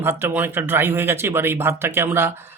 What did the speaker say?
ভাতটা অনেকটা ড্রাই হয়ে গেছে। এবার এই ভাতটাকে আমরা